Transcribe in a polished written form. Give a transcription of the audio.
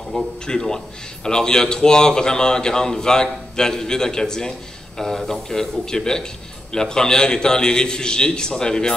On va plus loin. Alors, il y a trois vraiment grandes vagues d'arrivée d'Acadiens au Québec. La première étant les réfugiés qui sont arrivés.